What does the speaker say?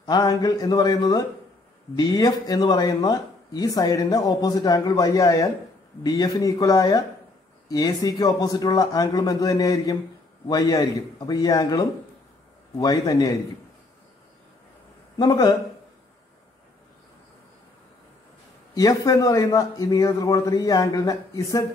ആ ആംഗിൾ എന്ന് പറയുന്നത് DF എന്ന് പറയുന്ന ഈ സൈഡിന്റെ opposite angle Y ആയാൽ DFന് ഈക്വൽ ആയ ACക്ക് ഓപ്പോസിറ്റുള്ള ആംഗിളും എന്ത് തന്നെയായിരിക്കും? വൈ ആയിരിക്കും. അപ്പൊ ഈ ആംഗിളും വൈ തന്നെയായിരിക്കും. നമുക്ക് എഫ് എന്ന് പറയുന്ന ഈ നീളത്രികോണത്തിന് ഈ ആംഗിളിനെ ഇസഡ്.